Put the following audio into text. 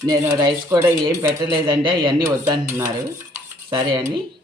నేను రైస్ కూడా ఏం పెట్టలేదండి, అవన్నీ వద్దంటున్నారు. సరే అని.